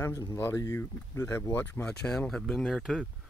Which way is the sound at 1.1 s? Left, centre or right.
Left.